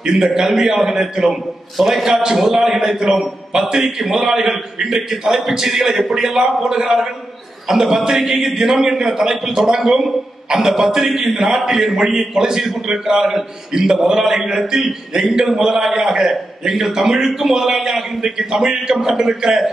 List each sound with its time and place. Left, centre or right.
0.3 s a man's voice: centre